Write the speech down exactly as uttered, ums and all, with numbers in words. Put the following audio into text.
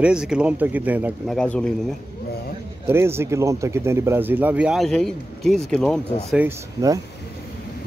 treze quilômetros aqui dentro, na, na gasolina, né? Uhum. treze quilômetros aqui dentro de Brasília. Na viagem aí, quinze quilômetros, dezesseis, né?